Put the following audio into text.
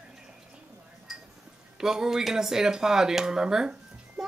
What were we going to say to Pa? Do you remember?